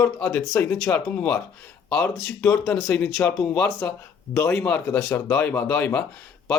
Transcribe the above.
4 adet sayının çarpımı var. Ardışık 4 tane sayının çarpımı varsa daima arkadaşlar, daima daima.